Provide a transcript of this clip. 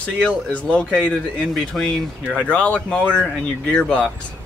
Seal is located in between your hydraulic motor and your gearbox.